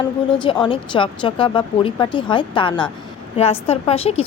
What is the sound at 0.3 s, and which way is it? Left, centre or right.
A woman's voice, centre.